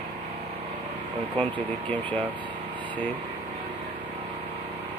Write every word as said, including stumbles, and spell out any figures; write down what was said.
And come to the camshaft, see.